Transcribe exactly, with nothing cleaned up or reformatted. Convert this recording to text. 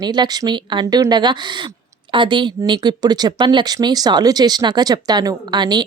లక్ష్మి అంటూ ఉండగా, అది నీకు ఇప్పుడు చెప్పను లక్ష్మి, సాల్వ్ చేసినాక చెప్తాను అని.